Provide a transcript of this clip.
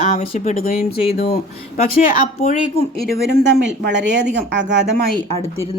ആവശ്യപ്പെടുകയും ചെയ്തു. പക്ഷേ അപ്പോഴേക്കും ഇരുവരും തമ്മിൽ വളരെയധികം അഗാധമായി അടുത്തിരുന്നു.